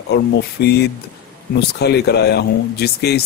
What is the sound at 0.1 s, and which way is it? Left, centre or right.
Speech, left.